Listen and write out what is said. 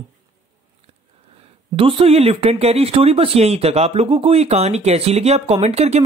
दोस्तों ये lift and carry story बस यहीं तक। आप लोगों को ये कहानी कैसी लगी आप कमेंट करके।